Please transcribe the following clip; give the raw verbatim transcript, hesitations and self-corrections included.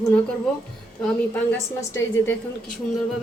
ভুনা করব। তো আমি পাঙ্গাস মাছটা এই যে দেখুন কি সুন্দরভাবে।